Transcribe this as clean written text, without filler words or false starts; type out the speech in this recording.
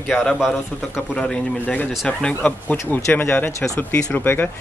1100-1200 तक का पूरा रेंज मिल जाएगा। जैसे अपने अब कुछ ऊंचे में जा रहे हैं 630 रुपये का।